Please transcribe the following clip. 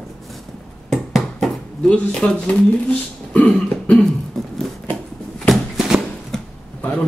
Dos Estados Unidos para o